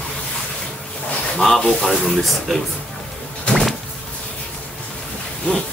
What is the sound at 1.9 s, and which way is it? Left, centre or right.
Speech, centre.